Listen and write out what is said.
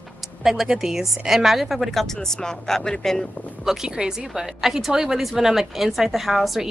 Like, look at these. Imagine if I would have gotten the small. That would have been low-key crazy, but I can totally wear these when I'm like inside the house or